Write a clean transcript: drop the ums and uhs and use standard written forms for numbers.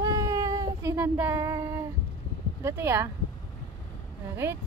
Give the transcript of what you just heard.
와, 신난다. 로또야. 그렇지.